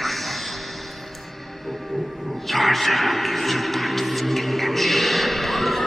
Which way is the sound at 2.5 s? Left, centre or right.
Centre.